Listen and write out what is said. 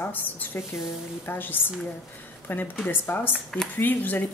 Du fait que les pages ici prenaient beaucoup d'espace. Et puis, vous allez